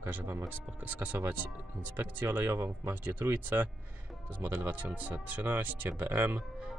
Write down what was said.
Pokażę Wam, jak skasować inspekcję olejową w Maździe Trójce. To jest model 2013 BM.